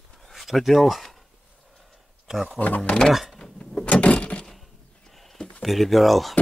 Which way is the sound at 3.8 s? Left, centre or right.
Left.